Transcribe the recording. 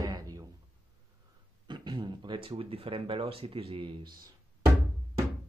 Medium. Let's see with different velocities is.